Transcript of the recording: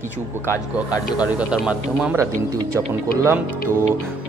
কিছু কার্যকারিতার মাধ্যমে আমরা দিনটি উদযাপন করলাম। তো।